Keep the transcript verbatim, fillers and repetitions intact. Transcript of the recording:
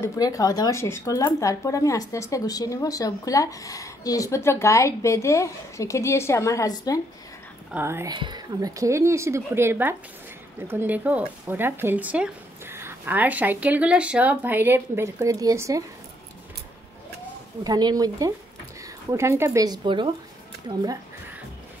দুপুরে খাওয়া দাওয়া শেষ করলাম, তারপর আমি আস্তে আস্তে গুছিয়ে নেব সবগুলা জিনিসপত্র। গাইড বেঁধে রেখে দিয়েছে আমার হাজব্যান্ড, আর আমরা খেয়ে নিয়েছি দুপুরের ভাত। এখন দেখো ওরা খেলছে, আর সাইকেলগুলো সব বাইরে বের করে দিয়েছে উঠানের মধ্যে। উঠানটা বেশ বড়, তো আমরা।